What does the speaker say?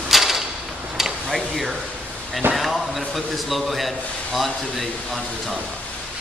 Right here, and now I'm going to put this logo head onto the tom-tom.